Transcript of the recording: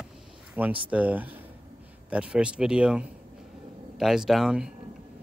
Once that first video dies down.